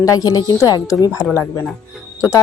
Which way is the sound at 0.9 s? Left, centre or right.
Left.